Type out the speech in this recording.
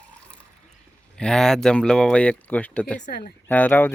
ह्या जमलं बाबा एक गोष्ट तर. हा, राहू दे.